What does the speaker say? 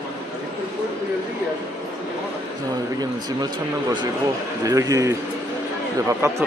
자, 여기는 짐을 찾는 곳이고 이제 여기 이제 바깥으로.